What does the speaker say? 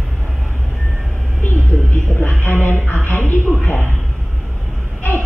Pintu di sebelah kanan akan dibuka.